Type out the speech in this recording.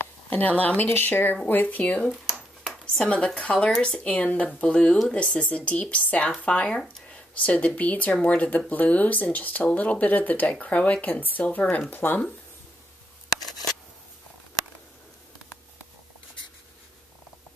And allow me to share with you some of the colors in the blue. This is a deep sapphire. So the beads are more to the blues and just a little bit of the dichroic and silver and plum.